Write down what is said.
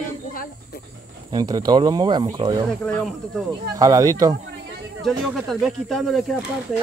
Entre todos lo movemos, creo yo. ¿Crees que la llevamos entre todos? Jaladito. Yo digo que tal vez quitándole queda parte.